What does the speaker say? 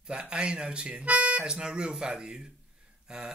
That A note in has no real value.